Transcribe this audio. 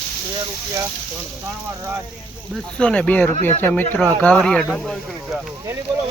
2 રૂપિયા, ત્રણ વાર રાજ. 202 રૂપિયા છે મિત્રો આ ઘાવરિયા ડુંગળી.